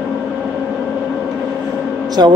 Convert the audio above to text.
So